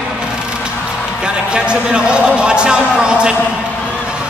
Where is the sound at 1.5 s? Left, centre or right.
Centre.